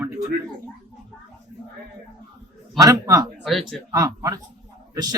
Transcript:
మనం ఫ్రెష్.